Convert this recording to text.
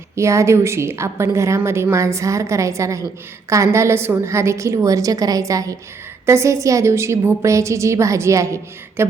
या दिवशी आपण घरामध्ये मांसाहार करायचा नाही, कांदा लसूण हा देखील वर्ज्य करायचा आहे. तसेच या दिवशी भोपळ्याची जी भाजी आहे त्या.